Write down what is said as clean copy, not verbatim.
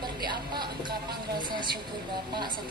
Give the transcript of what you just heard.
Seperti apa ungkapan rasa syukur Bapak?